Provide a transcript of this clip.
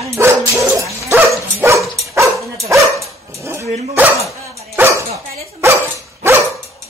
വരുമ്പോ. തലേദിവസം.